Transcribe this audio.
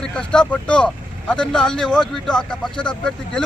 ಕಷ್ಟಪಟ್ಟು ಅದನ್ನ ಅಲ್ಲಿ ಹೋಗ್ಬಿಟ್ಟು ಆ ಪಕ್ಷದ ಅಭ್ಯರ್ಥಿ ಗೆಲುವು.